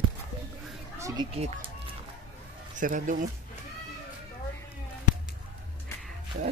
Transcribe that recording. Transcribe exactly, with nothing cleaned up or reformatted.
Sige, Kit. Sarado mo.